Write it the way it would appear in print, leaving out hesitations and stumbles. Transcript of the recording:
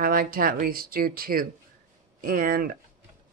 I like to at least do two. And